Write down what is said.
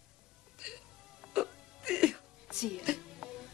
Zia.